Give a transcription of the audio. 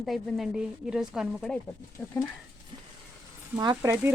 అయిపోయిందండి. ఈరోజు కనుమ కూడా అయిపోతుంది. ఓకేనా? మాకు ప్రతి